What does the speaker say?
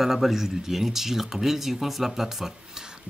الطلبة الجدد، يعني التسجيل القبلي اللي تيكون في la plateforme.